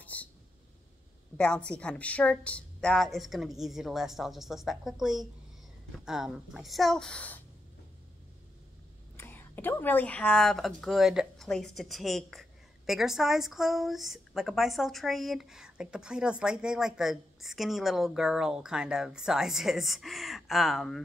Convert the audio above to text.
Bouncy kind of shirt. That is going to be easy to list. I'll just list that quickly. Myself. I don't really have a good place to take bigger size clothes, like a buy sell trade. Like the Play-Dohs, like they like the skinny little girl kind of sizes.